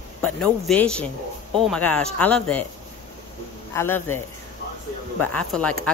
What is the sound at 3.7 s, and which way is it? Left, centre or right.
Speech, centre.